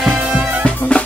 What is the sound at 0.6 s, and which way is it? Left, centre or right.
Music, left.